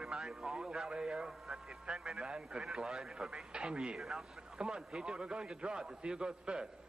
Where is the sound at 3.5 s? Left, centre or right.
Right.